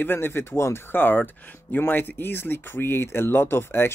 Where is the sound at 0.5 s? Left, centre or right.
Left.